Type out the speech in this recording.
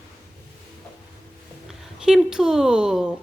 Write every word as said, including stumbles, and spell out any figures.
힘 툭.